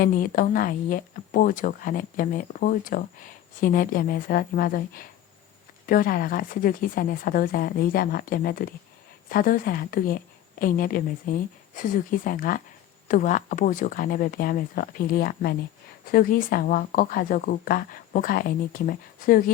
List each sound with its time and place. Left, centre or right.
0.0 s speech: left